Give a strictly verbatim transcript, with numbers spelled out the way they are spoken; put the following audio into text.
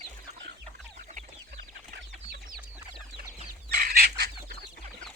(no speech)